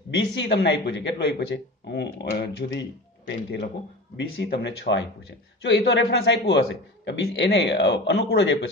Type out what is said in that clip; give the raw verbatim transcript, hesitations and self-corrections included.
BC તમને આપ્યું છે, કેટલું આપ્યું છે? હું જુદી પેનથી લખું. બીસી તમને છ આપ્યું છે. જો એ તો રેફરન્સ આપ્યું હશે કે બી એને અનુકૂળ જ આપ્યું.